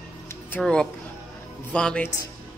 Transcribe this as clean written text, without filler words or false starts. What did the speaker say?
Throw up, vomit.